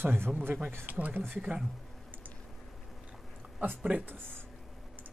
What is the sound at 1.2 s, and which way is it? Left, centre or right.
Speech, right.